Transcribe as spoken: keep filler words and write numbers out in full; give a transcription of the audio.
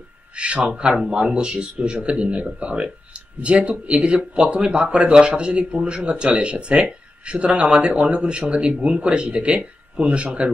সংখ্যার মান বসিয়ে স্থূল সংখ্যা নির্ণয় করতে হবে। যেহেতু একে যে প্রথমে ভাগ করে দেওয়ার সাথে সাথে পূর্ণ সংখ্যা চলে এসেছে, সুতরাং আমাদের অন্য কোনো সংখ্যা দিয়ে গুণ করে সেটাকে পূর্ণ সংখ্যায়।